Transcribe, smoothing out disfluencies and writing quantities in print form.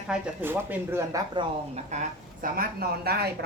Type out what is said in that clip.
นะคะจะถือว่าเป็นเรือนรับรองนะคะ สามารถนอนได้ประ